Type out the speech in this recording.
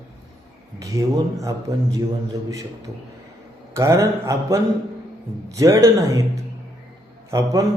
घेऊन आपण जीवन जगू शकतो, कारण आपण जड नाहीत, आपण.